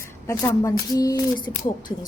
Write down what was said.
ประจำวันที่ 16 ถึง